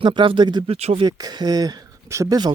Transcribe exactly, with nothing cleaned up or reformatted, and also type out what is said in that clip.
Naprawdę, gdyby człowiek przebywał